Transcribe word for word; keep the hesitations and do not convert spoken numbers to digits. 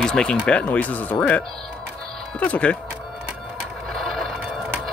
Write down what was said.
He's making bat noises as a rat, but that's okay.